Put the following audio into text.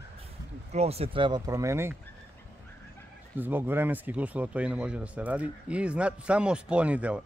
Krov se treba promeni. Zbog vremenskih uslova to i ne može da se radi. I samo spoljni deo.